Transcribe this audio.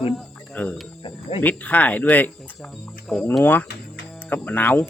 เออ ปิดท้ายด้วยผงนัวกับมะนาว